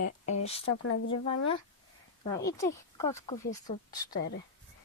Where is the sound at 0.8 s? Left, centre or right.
Left.